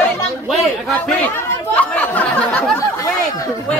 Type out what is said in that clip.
Wait, I got picked. Wait, wait.